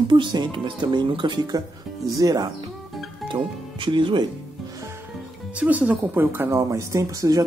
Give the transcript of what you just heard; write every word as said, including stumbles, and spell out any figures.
por cento, mas também nunca fica zerado. Então, utilizo ele. Se vocês acompanham o canal há mais tempo, vocês já